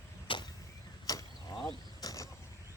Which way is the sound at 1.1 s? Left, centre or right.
Left.